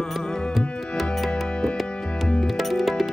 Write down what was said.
(no speech)